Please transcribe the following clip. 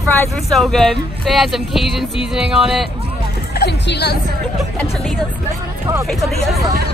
Fries were so good. They had some Cajun seasoning on it. Enchiladas. Enchiladas. That's what it's called. Quesadillas.